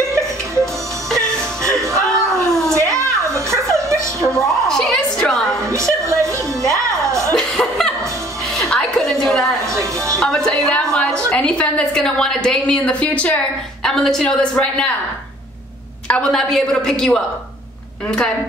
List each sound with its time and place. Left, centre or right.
0.0 s music: right
1.6 s a sound: right
3.6 s music: right
4.2 s music: centre
5.6 s music: right
7.1 s a sound: right
7.3 s chuckle: centre
8.5 s music: centre
9.2 s a sound: centre
9.7 s music: right
10.1 s music: centre
11.2 s a woman's voice: centre
13.8 s a woman's voice: centre
16.1 s a woman's voice: centre